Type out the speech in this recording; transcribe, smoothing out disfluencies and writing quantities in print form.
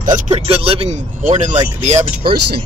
That's pretty good living, more than like the average person.